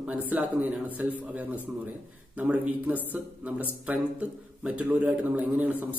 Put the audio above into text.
മനസ്സിലാക്കുന്നതിനാണ് self awareness എന്ന് പറയുക. നമ്മുടെ വീക്ക്നെസ്, നമ്മുടെ സ്ട്രെങ്ത്, മറ്റുള്ളവരുമായിട്ട് നമ്മൾ എങ്ങനെയാണ്